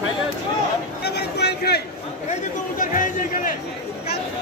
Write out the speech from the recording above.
Coil খাই, এই যে কবুতর খাই।